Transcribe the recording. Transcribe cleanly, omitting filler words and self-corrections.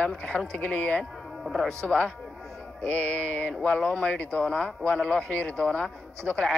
Markay xarunta gelayaan oo dhar cusub ah waa loo maydhi doonaa, waana loo xiiri doonaa sidoo kale.